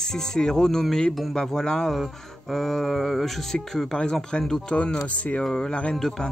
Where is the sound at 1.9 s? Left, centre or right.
Centre.